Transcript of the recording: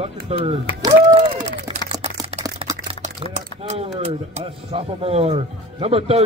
Guckenberg. And at forward, a sophomore, number 30.